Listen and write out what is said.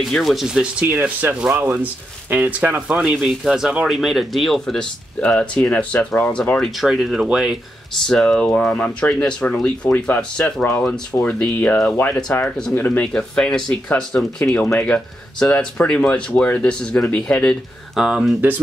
Figure, which is this TNF Seth Rollins, and it's kind of funny because I've already made a deal for this TNF Seth Rollins. I've already traded it away, so I'm trading this for an Elite 45 Seth Rollins for the white attire because I'm going to make a fantasy custom Kenny Omega. So that's pretty much where this is going to be headed. This